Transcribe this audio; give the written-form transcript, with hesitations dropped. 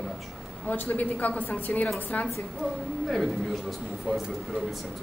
Naći. A hoće li biti kako sankcioniran u stranci? Ne vidim još da smo u fazi da bi trebao biti.